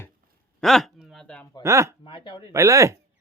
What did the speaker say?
ฮะ มันมาตามข่อย ฮะ หมาเจ้าดิ ไปเลย